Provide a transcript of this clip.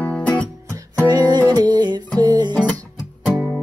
Pretty face.